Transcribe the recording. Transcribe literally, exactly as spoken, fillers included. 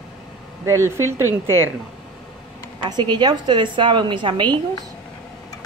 Del filtro interno. Así que ya ustedes saben, mis amigos.